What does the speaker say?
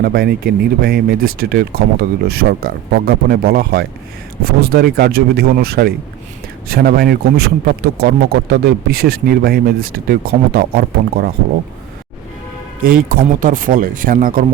সেনাবাহিনীকে নির্বাহী ম্যাজিস্ট্রেটের ক্ষমতা দিল সরকার। প্রজ্ঞাপনে বলা হয়, ফৌজদারি কার্যবিধি অনুসারে সেনাবাহিনীর কমিশনপ্রাপ্ত কর্মকর্তাদের বিশেষ নির্বাহী ম্যাজিস্ট্রেটের ক্ষমতা অর্পণ করা হলো। এই ক্ষমতার ফলে সেনা।